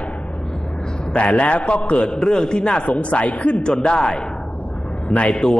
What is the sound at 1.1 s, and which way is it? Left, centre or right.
A man's voice, left.